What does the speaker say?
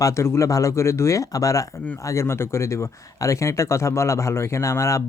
পাথরগুলো ভালো করে ধুয়ে আবার আগের মতো করে দেবো। আর এখানে একটা কথা বলা ভালো, এখানে আমার আব্বু।